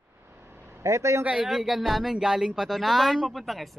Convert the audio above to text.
Ito yung kaibigan namin, galing pa to Dito ba yung ng papuntang SM?